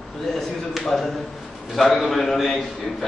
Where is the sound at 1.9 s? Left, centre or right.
Centre.